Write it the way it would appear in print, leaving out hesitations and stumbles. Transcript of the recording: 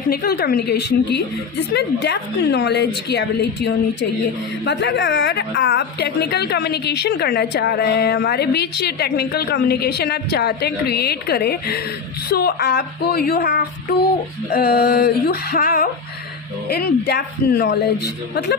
Technical communication की, जिसमें depth knowledge की एबिलिटी होनी चाहिए। मतलब अगर आप टेक्निकल कम्युनिकेशन करना चाह रहे हैं, हमारे बीच टेक्निकल कम्युनिकेशन आप चाहते हैं क्रिएट करें, सो आपको you have in depth knowledge, मतलब।